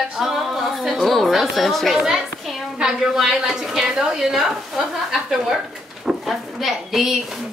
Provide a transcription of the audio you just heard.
Oh, real sensual. Have your wine, light your candle, you know, after work. After that dick.